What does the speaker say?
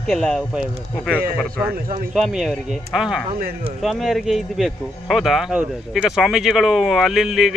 ಎಲ್ಲ ಉಪಯೋಗ ಬರ್ತದೆ. ಸ್ವಾಮಿಯವರಿಗೆ. ಸ್ವಾಮಿಯವರಿಗೆ ಇದು ಬೇಕು. ಹೌದಾ? ಹೌದೌದು. ಈಗ ಸ್ವಾಮೀಜಿಗಳು ಅಲ್ಲಿ.